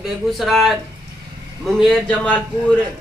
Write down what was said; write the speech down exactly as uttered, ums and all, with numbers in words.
Begusarai, Munger, Jamalpur.